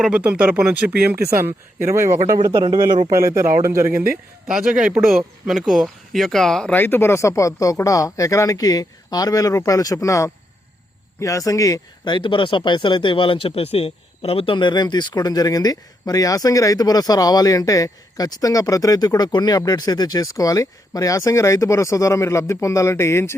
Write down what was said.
ప్రభుత్వం తరపు నుంచి PM Kisan 21వ విడత 2000 రూపాయలు అయితే రావడం జరిగింది. తాజాగా ఇప్పుడు మనకు ఈ యొక్క రైతు భరోసాతో కూడా ఎకరానికి 6000 రూపాయల చొప్పున యాసంగి రైతు భరోసా పైసలు అయితే ఇవ్వాలని చెప్పేసి ప్రభుత్వం నిర్ణయం తీసుకోవడం జరిగింది. మరి యాసంగి రైతు భరోసా రావాలి అంటే ఖచ్చితంగా ప్రతి రైతు కూడా కొన్ని అప్డేట్స్ అయితే చేసుకోవాలి. మరి యాసంగి రైతు భరోసా ద్వారా మీరు లబ్ధి పొందాలంటే ఏం